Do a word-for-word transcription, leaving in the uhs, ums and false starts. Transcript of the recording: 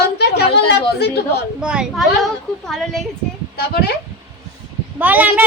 কেমন লাগছে একটু বল। বল। ভালো, খুব ভালো লেগেছে। তারপরে? বল, আমরা।